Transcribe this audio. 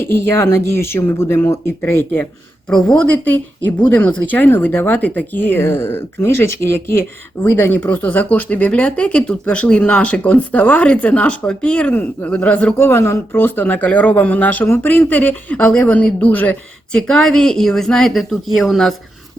І я надію, що ми будемо і третє проводити, і будемо, звичайно, видавати такі книжечки, які видані просто за кошти бібліотеки. Тут пішли наші канцтовари, це наш папір, роздруковано просто на кольоровому нашому принтері, але вони дуже цікаві. І ви знаєте, тут є у нас.